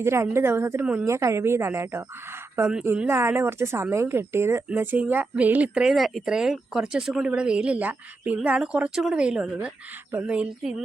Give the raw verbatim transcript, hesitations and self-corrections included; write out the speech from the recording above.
ഇത് രണ്ട് ദിവസത്തിന് മുന്നേ കഴുകിയതാണ് കേട്ടോ. അപ്പം ഇന്നാണ് കുറച്ച് സമയം കിട്ടിയത്. എന്ന് വെച്ച് കഴിഞ്ഞാൽ വെയിൽ ഇത്രയും ഇത്രയും കുറച്ച് ദിവസം കൊണ്ട് ഇവിടെ വെയിലില്ല. അപ്പം ഇന്നാണ് കുറച്ചും കൂടെ വെയിൽ വന്നത്. അപ്പം വെയിലത്ത് ഇന്ന്.